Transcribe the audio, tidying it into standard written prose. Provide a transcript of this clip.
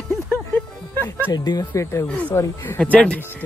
चड्डी में पेट है, सॉरी। चड्डी।